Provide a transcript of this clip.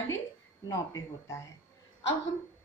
9 पे होता है। अब हम